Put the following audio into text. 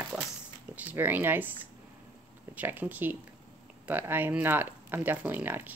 Necklace, which is very nice, which I can keep, but I'm definitely not